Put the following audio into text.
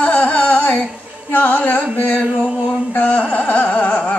ஞாலமேழும் உண்டாய்.